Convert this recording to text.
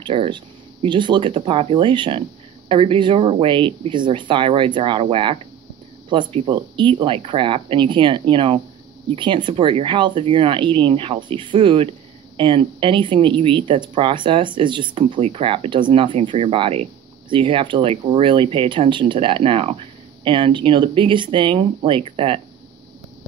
You just look at the population. Everybody's overweight because their thyroids are out of whack. Plus people eat like crap, and you can't support your health if you're not eating healthy food. And anything that you eat that's processed is just complete crap. It does nothing for your body. So you have to like really pay attention to that now. And, you know, the biggest thing like that